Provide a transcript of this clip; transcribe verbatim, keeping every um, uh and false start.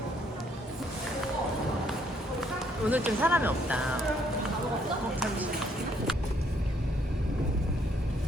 오늘 좀 사람이 없다. 어, 잠시.